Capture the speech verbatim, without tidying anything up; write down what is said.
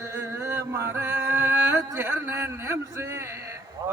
મારે ચેરને નેમ છે.